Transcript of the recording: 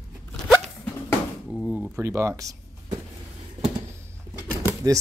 Ooh, pretty box. This